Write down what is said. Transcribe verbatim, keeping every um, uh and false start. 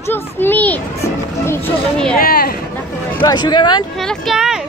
Just meet each other here. Yeah. Definitely. Right, should we go round? Yeah, let's go.